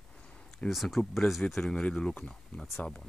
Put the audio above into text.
In da sem kljub brezvetrju naredil luknjo nad sabo.